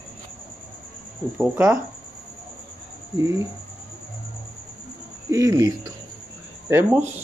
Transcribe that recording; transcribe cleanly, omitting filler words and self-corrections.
Enfoca y listo. Hemos.